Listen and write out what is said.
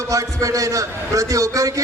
Participate అయిన ప్రతి ఒక్కరికి.